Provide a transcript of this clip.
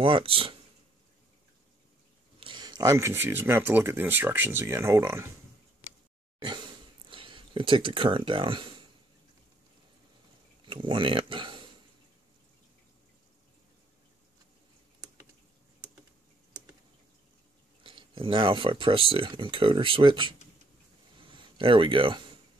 Watts. I'm confused. I'm going to have to look at the instructions again. Hold on. I'm going to take the current down to 1 amp. And now if I press the encoder switch, there we go.